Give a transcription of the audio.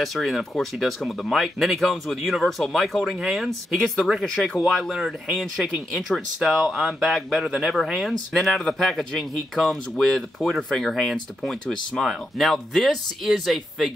And then, of course, he does come with the mic. And then he comes with universal mic holding hands. He gets the Ricochet Kawhi Leonard handshaking entrance style, I'm back better than ever hands. And then out of the packaging, he comes with pointer finger hands to point to his smile. Now, this is a figure